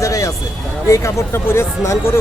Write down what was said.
জায়গায় আছে। এই কাপড়টা পরে স্নান করে।